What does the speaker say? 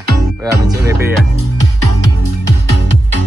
Bây giờ mình sẽ về P này.